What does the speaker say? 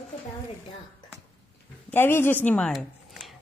Я видео снимаю.